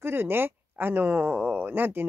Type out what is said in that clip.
るね、なんていう